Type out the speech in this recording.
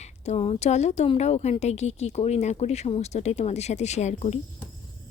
তো চলো তোমরাও ওখানটায় গিয়ে কী করি না করি সমস্তটাই তোমাদের সাথে শেয়ার করি।